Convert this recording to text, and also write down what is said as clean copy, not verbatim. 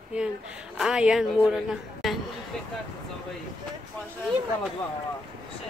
Yan. Ah, yan. Mura lang. Yan.